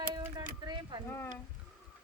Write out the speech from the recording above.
ആയതുകൊണ്ടാണ് ഇത്രയും ഭംഗി.